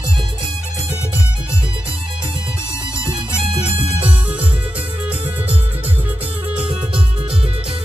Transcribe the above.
(no speech)